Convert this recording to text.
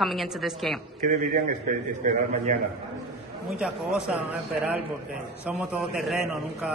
Coming into this game? ¿Qué deberían esperar mañana? Muchas cosas van a esperar porque somos todoterreno, nunca.